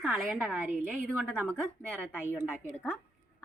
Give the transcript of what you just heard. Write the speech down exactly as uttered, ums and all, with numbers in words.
കളയേണ്ട കാര്യമില്ല, ഇതുകൊണ്ട് നമുക്ക് വേറെ തൈ ഉണ്ടാക്കിയെടുക്കാം.